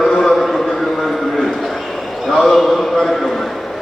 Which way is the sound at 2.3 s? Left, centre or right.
Centre.